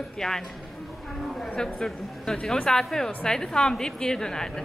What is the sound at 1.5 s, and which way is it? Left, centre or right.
A woman's voice, centre.